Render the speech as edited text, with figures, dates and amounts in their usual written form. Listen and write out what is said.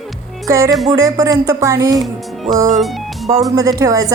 कैरे बुडेपर्यंत पाणी बाउलमध्ये ठेवायचं.